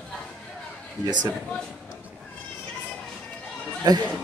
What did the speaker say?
Ye ssebo.